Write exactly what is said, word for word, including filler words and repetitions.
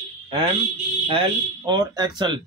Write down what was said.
M, L और XL.